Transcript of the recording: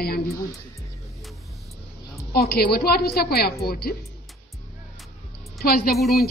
Ayambibwe. Okay, bwe twatuuse ku airport twazze bulungi.